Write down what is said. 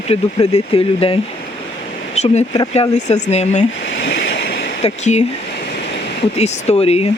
Предупредити людей, щоб не траплялися з ними такі от історії.